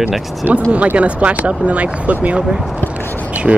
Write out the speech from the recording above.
Next to One's going to splash up and then flip me over. True.